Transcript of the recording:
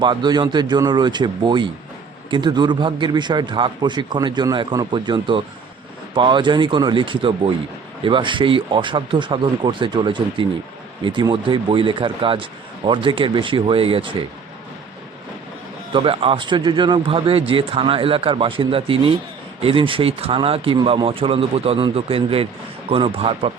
বাদ্যযন্ত্রের জন্য রয়েছে বই, কিন্তু দুর্ভাগ্যের বিষয়, ঢাক প্রশিক্ষণের জন্য এখনও পর্যন্ত পাওয়া যায়নি কোনো লিখিত বই। এবার সেই অসাধ্য সাধন করতে চলেছেন তিনি। ইতিমধ্যেই বই লেখার কাজ অর্ধেকের বেশি হয়ে গেছে। তবে আশ্চর্যজনকভাবে যে থানা এলাকার বাসিন্দা তিনি, এদিন সেই থানা কিংবা মছলন্দপুর তদন্ত কেন্দ্রের কোনো ভারপ্রাপ্ত